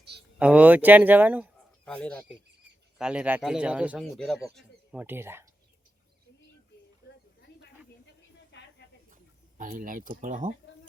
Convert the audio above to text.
હવે ચાન જવાનું? કાલે રાતે. કાલે રાતે જવાનું. કાલે રાતે સંગ મોઢેરા પક્ષ. મોઢેરા. અરે, લાઈટ તો પડે હો.